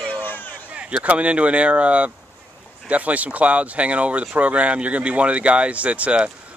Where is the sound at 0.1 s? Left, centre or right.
Left.